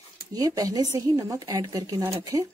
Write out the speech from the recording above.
ये पहले से ही नमक ऐड करके ना रखें।